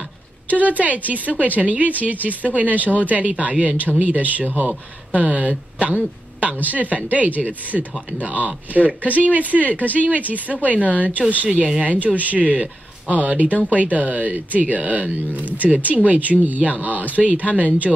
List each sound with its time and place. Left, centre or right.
0.5 s speech: right
11.4 s speech: right
11.8 s speech: right